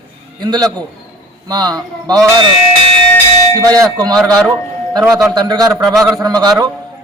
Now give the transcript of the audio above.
ఇందులకు మా బావగారు శివయ్య కుమార్ గారు, తర్వాత వాళ్ళ తండ్రి గారు ప్రభాకర్ శర్మ గారు.